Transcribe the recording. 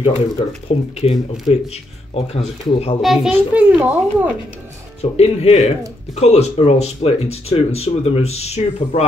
We got here, we've got a pumpkin, a witch, all kinds of cool Halloween stuff. There's even more ones. So in here, the colours are all split into two, and some of them are super bright.